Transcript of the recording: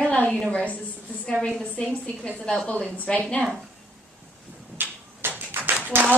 Parallel universe is discovering the same secrets about balloons right now. Wow.